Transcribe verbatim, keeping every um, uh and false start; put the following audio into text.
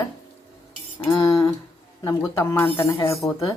ನಮಗೂ ತಮ್ಮ ಅಂತಲೇ ಹೇಳ್ಬೋದು.